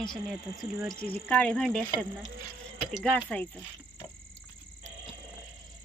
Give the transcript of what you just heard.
Tension येतं. चुलीवरची जी काळी भांडी असतात ना, ती घासायचं.